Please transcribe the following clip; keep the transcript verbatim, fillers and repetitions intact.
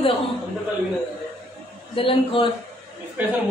देखो अंदर वाली भी नजर आए। जलनखोर। स्पेशल।